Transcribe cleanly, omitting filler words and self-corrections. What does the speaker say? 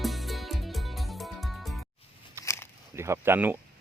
สวัสดีครับจานุ